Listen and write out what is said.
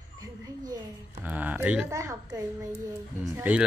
Đừng có về. Chưa À, ý có tới học kỳ mà về. Ừ, ý.